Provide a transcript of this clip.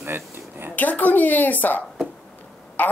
ねっていうね。逆にさ。